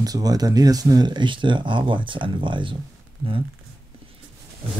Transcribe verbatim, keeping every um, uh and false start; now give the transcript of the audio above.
Und so weiter. Nee, das ist eine echte Arbeitsanweisung. Ne? Also